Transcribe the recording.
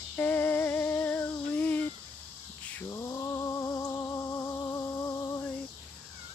Hail with joy.